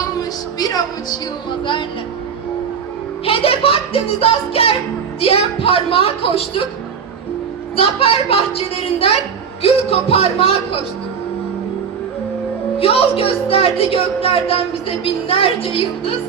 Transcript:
Almış bir avuç Yılmazerle. Hedef Akdeniz asker diyen parmağa koştuk. Zafer bahçelerinden gül koparmaya koştuk. Yol gösterdi göklerden bize binlerce yıldız.